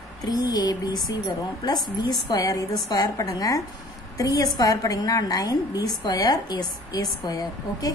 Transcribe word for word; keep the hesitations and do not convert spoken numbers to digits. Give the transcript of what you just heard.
Three ABC வரும். Plus B square, இது square பண்ணுங்க. த்ரீ ஸ்கொயர் பண்ணிங்கன்னா nine b square s a square. Okay.